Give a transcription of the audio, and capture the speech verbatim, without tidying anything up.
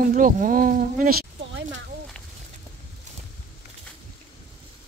Luôn.